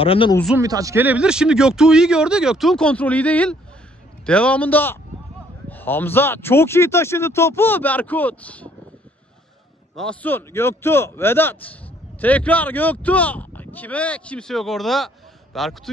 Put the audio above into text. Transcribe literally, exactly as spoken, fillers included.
Muharrem'den uzun bir taç gelebilir. Şimdi Göktuğ iyi gördü. Göktuğ'un kontrolü iyi değil. Devamında Hamza çok iyi taşıdı topu. Berkut. Nassun, Göktuğ, Vedat. Tekrar Göktuğ. Kime? Kimse yok orada. Berkut'u